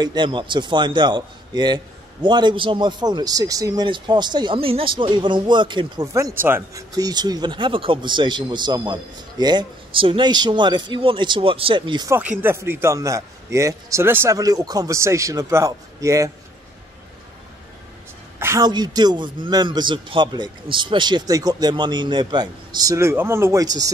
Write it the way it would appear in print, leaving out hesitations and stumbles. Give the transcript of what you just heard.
Wake them up to find out, yeah, why they was on my phone at 16 minutes past 8. I mean, that's not even a working prevent time for you to even have a conversation with someone, yeah? So Nationwide, if you wanted to upset me, you fucking definitely done that, yeah? So let's have a little conversation about, yeah, how you deal with members of public, especially if they got their money in their bank. Salute. I'm on the way to see.